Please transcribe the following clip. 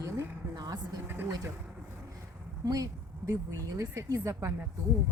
Назви одягу. Ми дивилися і запам'ятовували.